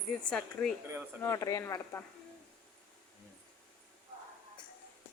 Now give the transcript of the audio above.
ಇದ್ದಿದ್ದು ಸಕ್ರಿ ನೋಡ್ರಿ ಏನು ಮಾಡ್ತಾನೆ.